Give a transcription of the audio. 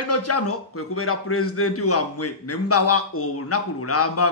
Eno channel kwe kubeera pulezidenti wammwe ne mubawa olunaku lulamba.